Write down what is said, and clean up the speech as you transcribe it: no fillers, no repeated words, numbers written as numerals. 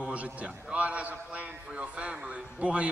Життя. God has a plan for your family. Бога є.